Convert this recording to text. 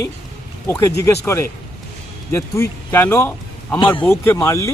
ওকে জিজ্ঞেস করে যে তুই কেন আমার বউকে মারলি?